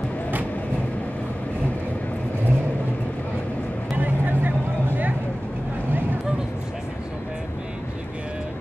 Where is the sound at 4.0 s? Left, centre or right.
Right.